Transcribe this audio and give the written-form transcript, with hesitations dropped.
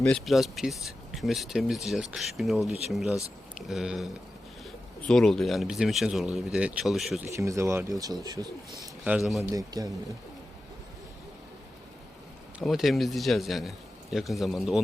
Kümes biraz pis. Kümesi temizleyeceğiz. Kış günü olduğu için biraz zor oluyor yani, bizim için zor oluyor. Bir de çalışıyoruz. İkimiz de vardiyalı çalışıyoruz. Her zaman denk gelmiyor. Ama temizleyeceğiz yani. Yakın zamanda.